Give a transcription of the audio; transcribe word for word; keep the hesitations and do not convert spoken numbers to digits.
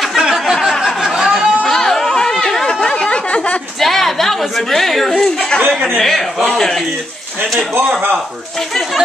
Dad, that was rude. Bigger than Yeah, okay. kids, and they bar hoppers.